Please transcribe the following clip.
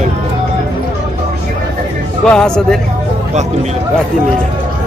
Qual a raça dele? Quarto de milha. Quarto de milha.